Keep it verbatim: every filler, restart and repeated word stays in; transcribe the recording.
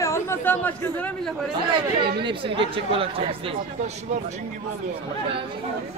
Almasan maç kazanamayacaklar. Emin hepsini geçecek, gol atacak, izleyin. Taşlar cin gibi oluyor.